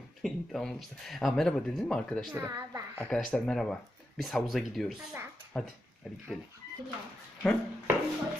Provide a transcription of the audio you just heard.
İyi, tamam olursa. Ha, merhaba dedin mi arkadaşlara? Merhaba. Arkadaşlar merhaba. Biz havuza gidiyoruz. Merhaba. Hadi, hadi gidelim. Hı?